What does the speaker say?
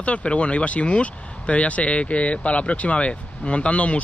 Pero bueno, iba sin mousse, pero ya sé que para la próxima vez, montando mousse.